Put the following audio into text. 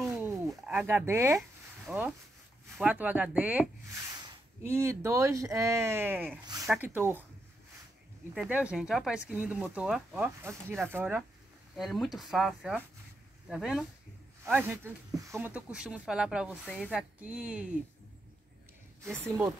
HD, ó, 4 HD e 2 tractor. Entendeu, gente? Ó, parece que lindo o motor, ó, ó, que giratório, ó. É muito fácil, ó. Tá vendo? Ó, gente, como eu costumo falar pra vocês aqui, esse motor.